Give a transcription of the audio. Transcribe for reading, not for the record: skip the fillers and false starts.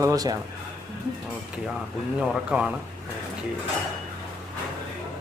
ദോശയാണ്. ഓക്കെ, ആ കുഞ്ഞുറക്കമാണ്. ഓക്കെ.